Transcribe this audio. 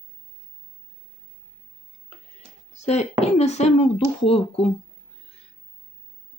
Все, і несемо в духовку.